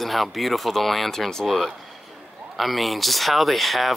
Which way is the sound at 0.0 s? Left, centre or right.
Centre.